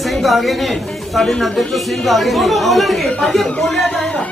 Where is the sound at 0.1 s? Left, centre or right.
Centre.